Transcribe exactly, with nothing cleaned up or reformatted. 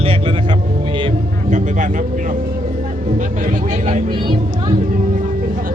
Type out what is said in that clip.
แรกแล้วนะครับครูเอกลับไปบ้านครับพี่น้อง ไปไปไป ครูเอไลฟ์